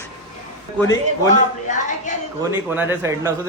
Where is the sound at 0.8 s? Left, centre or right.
Centre.